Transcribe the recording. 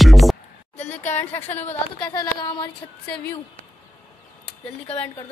जल्दी comment section में बता दो कैसा लगा हमारी छत से व्यू, जल्दी कमेंट कर दो।